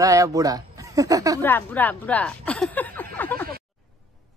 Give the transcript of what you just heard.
या बुढा? बुढा बुढा बुढा।